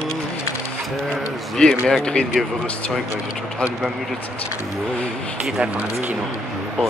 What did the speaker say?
Wie ihr merkt, reden wir wirres Zeug, weil wir total übermüdet sind. Geht einfach ins Kino.